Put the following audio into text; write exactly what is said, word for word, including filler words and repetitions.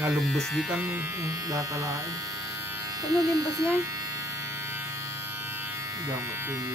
Nga lumbos ditan eh. Data laeng. Ano limbas nga? Damat.